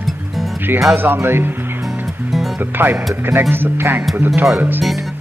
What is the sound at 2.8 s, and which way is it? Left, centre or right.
Speech, right.